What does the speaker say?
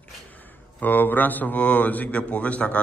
Vreau să vă zic de povestea care